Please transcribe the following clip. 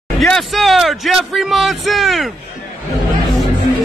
Yes, sir, Jeffrey Monsoon.